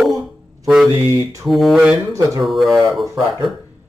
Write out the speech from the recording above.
for the Twins. That's a refractor.